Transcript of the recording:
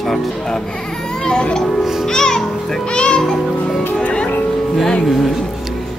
Hart. Amen.